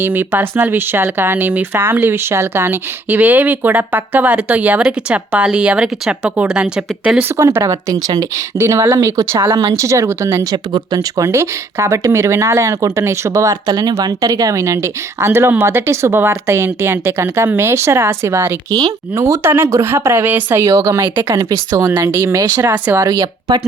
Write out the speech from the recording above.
మీ personal విషయాలు కానీ, మీ family విషయాలు కానీ ఇవేవి కూడా పక్క వారితో ఎవరికి చెప్పాలి, ఎవరికి చెప్పకూడదు అని చెప్పి తెలుసుకొని ప్రవర్తించండి. దీనివల్ల మీకు చాలా మంచి జరుగుతుందని చెప్పి గుర్తుంచుకోండి. కాబట్టి మీరు వినాలి అనుకుంటున్న ఈ శుభవార్తలని ఒంటరిగా వినండి. అందులో మొదటి శుభవార్త ఏంటి అంటే కనుక మేషరాశి వారికి నూతన గృహ ప్రవేశ యోగం అయితే కనిపిస్తూ ఉందండి. మేషరాశి వారు ఎప్పటి